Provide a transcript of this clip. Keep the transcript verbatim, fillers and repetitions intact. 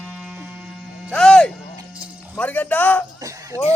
டேய் மருகண்டா.